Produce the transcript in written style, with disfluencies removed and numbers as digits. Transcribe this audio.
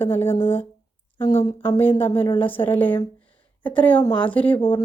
നൽകുന്നത്. അങ്ങും അമ്മയും തമ്മിലുള്ള സ്വരലയം എത്രയോ മാധുര്യപൂർണ്ണ.